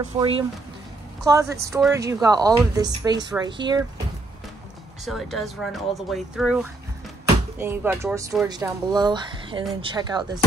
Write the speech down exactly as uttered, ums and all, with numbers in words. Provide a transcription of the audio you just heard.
For you. Closet storage, you've got all of this space right here. So it does run all the way through. Then you've got drawer storage down below, and then check out this.